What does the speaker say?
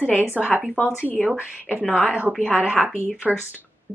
Today, so happy fall to you. If not, I hope you had a happy first